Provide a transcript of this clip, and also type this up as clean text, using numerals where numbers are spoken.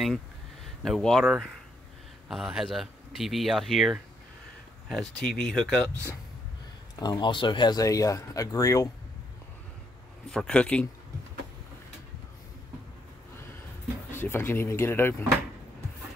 No water. Has a TV out here. Has TV hookups. Also has a grill for cooking. See if I can even get it open.